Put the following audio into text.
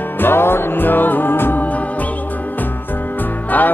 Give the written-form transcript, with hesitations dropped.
Lord knows. I